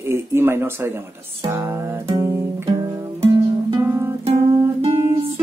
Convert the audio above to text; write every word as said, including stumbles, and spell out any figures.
এই E minor সারেগামাটা সা রে গা মা পা ধা নি।